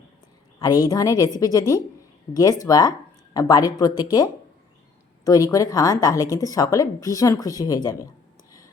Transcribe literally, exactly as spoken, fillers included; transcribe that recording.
আর এই ধরনের রেসিপি যদি গেস্ট বা বাড়ির প্রত্যেকে তৈরি করে খাওয়ান, তাহলে কিন্তু সকলে ভীষণ খুশি হয়ে যাবে।